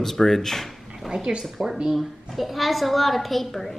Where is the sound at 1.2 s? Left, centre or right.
Centre.